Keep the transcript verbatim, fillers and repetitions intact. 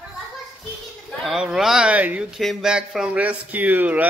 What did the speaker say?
All right, you came back from rescue, right?